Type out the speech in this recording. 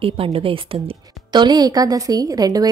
ఈ పండుగ ఇస్తుంది. తొలి ఏకాదశి 2000.